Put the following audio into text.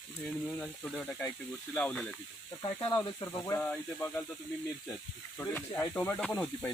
हे मिळून अशा छोट्या छोट्या काही काही गोष्टी लावलेल्या आहेत तिथे. तर काय काय लावलं सर, बघूया. आता इथे बघाल तर तुम्ही मिरच्या आहेत छोटे, काही टोमॅटो पण होती पहिले.